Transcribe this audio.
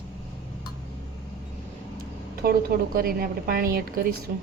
થોડું થોડું કરીને આપણે પાણી એડ કરીશું.